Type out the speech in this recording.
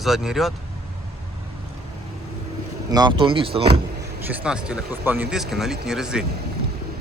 Задній ряд. На автомобіль встановлені 16 легкосплавні диски на літній резині.